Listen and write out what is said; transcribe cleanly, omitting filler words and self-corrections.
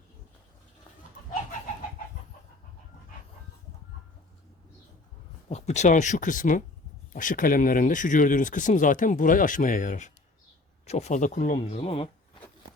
Bak bıçağın şu kısmı aşı kalemlerinde şu gördüğünüz kısım zaten burayı açmaya yarar. Çok fazla kullanmıyorum ama.